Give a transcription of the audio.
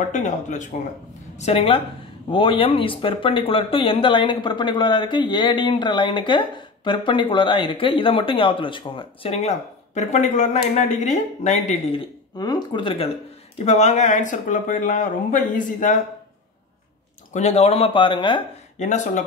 மட்டும் ஞாபகத்தில் வச்சுக்கோங்க. சரிங்களா? OM is perpendicular to எந்த லைனுக்கு பெர்பெண்டிகுலராக இருக்குது? ஏடின்ற லைனுக்கு பெர்பெண்டிகுலராக இருக்குது. இதை மட்டும் ஞாபகத்தில் வச்சுக்கோங்க. சரிங்களா? பெர்பெண்டிகுலர்னா என்ன டிகிரி? 90 டிகிரி கொடுத்துருக்காது. இப்போ வாங்க ஆன்சருக்குள்ளே போயிடலாம். ரொம்ப ஈஸி தான், கொஞ்சம் கவனமாக பாருங்கள் என்ன சொல்ல.